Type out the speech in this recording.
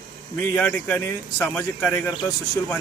मी या ठिकाणी सामाजिक कार्यकर्ता सुशील.